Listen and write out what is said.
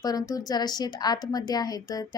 परंतु जरा शेत आतमध्ये आहे तर.